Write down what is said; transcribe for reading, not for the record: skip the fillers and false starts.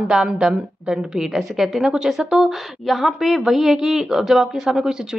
दाम दम दंड भेद, ऐसे कहते हैं ना कुछ ऐसा। तो यहाँ पे वही है कि जब आपके सामने कोई सिचुएशन।